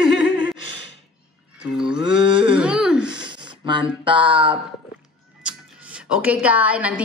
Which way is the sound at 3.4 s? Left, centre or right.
Centre.